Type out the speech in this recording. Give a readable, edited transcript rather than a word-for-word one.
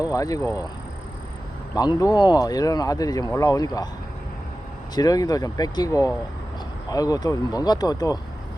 가지고 망둥어 이런 아들이 좀 올라오니까 지렁이도 좀 뺏기고, 아이고 또 뭔가 또.